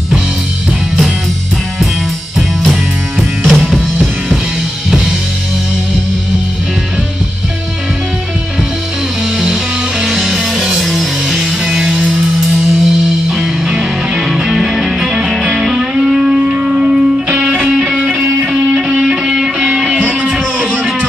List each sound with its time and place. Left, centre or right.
2.3 s music: centre
10.0 s music: centre; by 17.7 s right
18.8 s music: centre